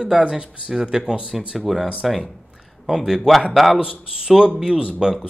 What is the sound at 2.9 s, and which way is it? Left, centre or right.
Speech, centre.